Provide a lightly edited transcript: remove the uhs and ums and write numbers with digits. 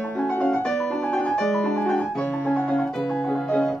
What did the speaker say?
(no speech)